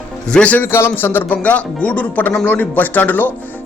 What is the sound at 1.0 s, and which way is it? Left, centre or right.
Speech, left.